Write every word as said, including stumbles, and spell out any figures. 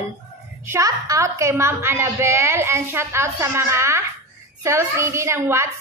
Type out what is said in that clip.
Shout out kay Ma'am Annabelle and shout out sa mga sales lady ng What's.